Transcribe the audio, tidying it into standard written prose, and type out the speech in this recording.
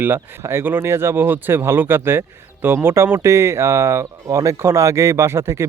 এগুলো নিয়ে যাব হচ্ছে ভালুকাতে। তো মোটামুটি অনেকক্ষণ আগেই বাসা থেকে।